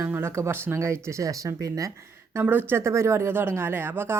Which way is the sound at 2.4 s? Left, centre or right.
Right.